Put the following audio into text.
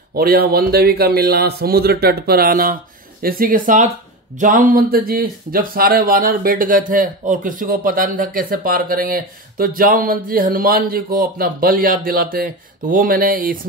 और यहाँ वन देवी का मिलना, समुद्र तट पर आना, इसी के साथ जामवंत जी जब सारे वानर बैठ गए थे और किसी को पता नहीं था कैसे पार करेंगे, तो जामवंत जी हनुमान जी को अपना बल याद दिलाते हैं। तो वो मैंने इस।